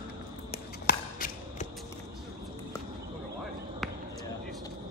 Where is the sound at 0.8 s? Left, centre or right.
Left.